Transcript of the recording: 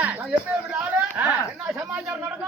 நான் எப்படி ஆளு, என்ன சமாச்சாரம் நடக்கும்?